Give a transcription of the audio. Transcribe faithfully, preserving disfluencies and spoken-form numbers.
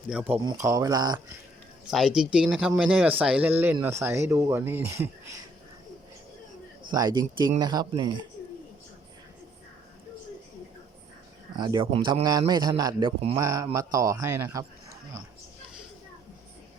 เดี๋ยวผมขอเวลา ใส่จริง ๆ นะครับ ไม่ได้ว่าใส่เล่นๆนะใส่ให้ดูก่อนนี่ ใส่จริง ๆ นะครับนี่ เดี๋ยวผมทำงานไม่ถนัด เดี๋ยวผมมามาต่อให้นะครับ